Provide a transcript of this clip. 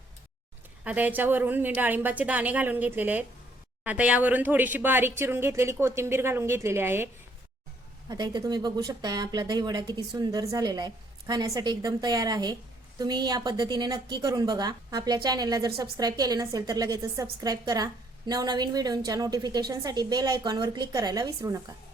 आता याच्यावरून मी डाळिंबाचे दाणे घालून घेतलेले आहेत. आता यावरून थोडीशी बारीक चिरून घेतलेली कोथिंबीर घालून घेतलेली आहे. आता इथे तुम्ही बघू शकताय आपला दहीवडा किती सुंदर झालेला आहे, खाण्यासाठी एकदम तयार आहे. तुम्ही या पद्धतीने नक्की करून बघा. आपल्या चॅनलला जर सबस्क्राईब केले नसेल तर लगेचच सबस्क्राईब करा. नवनवीन व्हिडिओंच्या नोटिफिकेशनसाठी बेल आयकॉनवर क्लिक करायला विसरू नका.